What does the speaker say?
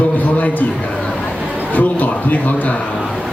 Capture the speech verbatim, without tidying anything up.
ช่วงที่เขาไล่จีบกันนะครับช่วงก่อนที่เขาจะ